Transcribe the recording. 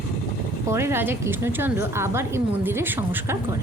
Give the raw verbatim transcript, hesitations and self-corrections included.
পরে রাজা কৃষ্ণচন্দ্র আবার এই মন্দিরের সংস্কার করেন।